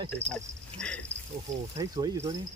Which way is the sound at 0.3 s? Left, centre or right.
Centre.